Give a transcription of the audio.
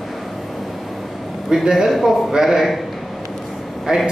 With the help of VarAC, at